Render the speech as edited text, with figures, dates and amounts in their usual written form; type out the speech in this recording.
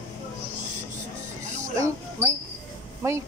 Ay, may.